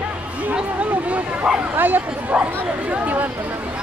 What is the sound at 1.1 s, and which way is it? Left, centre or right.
Bow-wow, right.